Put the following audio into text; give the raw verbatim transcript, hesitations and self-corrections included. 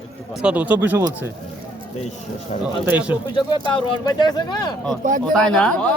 কত? চব্বিশশো বলছে। তেইশশো। ও, তাই না?